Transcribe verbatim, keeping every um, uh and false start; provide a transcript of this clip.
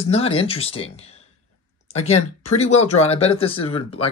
Not interesting. Again, pretty well drawn. I bet if this is like